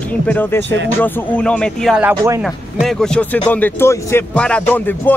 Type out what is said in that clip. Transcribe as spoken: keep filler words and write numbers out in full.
Pero de seguro su uno me tira la buena. Nego, yo sé dónde estoy, sé para dónde voy.